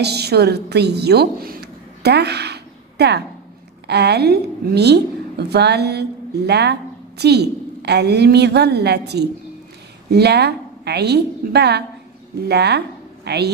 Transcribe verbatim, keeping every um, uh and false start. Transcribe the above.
الشرطي تحت المظلة المظلة. لعب لعب.